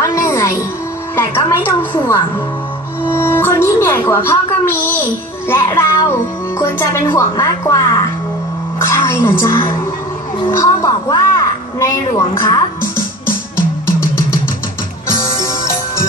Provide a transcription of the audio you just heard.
เหนื่อย แต่ก็ไม่ต้องห่วง คนที่เหนื่อยกว่าพ่อก็มี และเราควรจะเป็นห่วงมากกว่า ใครเหรอจ๊ะ พ่อบอกว่าในหลวงครับ